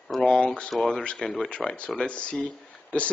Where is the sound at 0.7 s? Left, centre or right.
Centre.